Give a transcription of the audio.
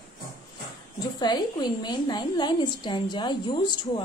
जो फेरी क्वीन में 9 line stanza used हुआ।